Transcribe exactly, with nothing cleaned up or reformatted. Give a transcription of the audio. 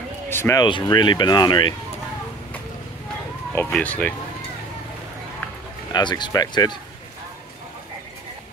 It smells really banana-y, obviously, as expected.